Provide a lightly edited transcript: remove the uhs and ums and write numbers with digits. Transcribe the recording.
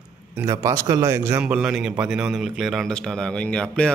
இந்த பாஸ்கல் லா எக்ஸாம்பிள்லாம் நீங்கள் பார்த்தீங்கன்னா வந்து உங்களுக்கு கிளியராக அண்டர்ஸ்டாண்ட் ஆகும். இங்கே அப்ளை.